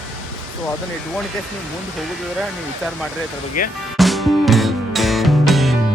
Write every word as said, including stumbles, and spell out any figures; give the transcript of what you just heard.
So ಅದನ್ನು ಇಟ್ಕೊಂಡು case ನೀವು ಮುಂದೆ ಹೋಗೋದಿದ್ರೆ ನೀವು ವಿಚಾರ ಮಾಡ್ರಿ ಅದ್ರ ಬಗ್ಗೆ.